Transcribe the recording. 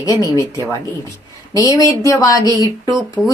ನೈವೇದ್ಯವಾಗಿ ಇಡಿ. ನೈವೇದ್ಯವಾಗಿ ಇಟ್ಟು.